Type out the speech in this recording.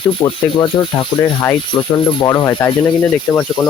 প্রত্যেক বছর ঠাকুরের হাইট প্রচন্ড বড় হয়, তাই জন্য কিন্তু দেখতে পাচ্ছ কোনো।